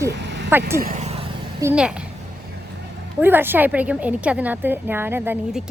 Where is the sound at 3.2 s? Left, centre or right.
Centre.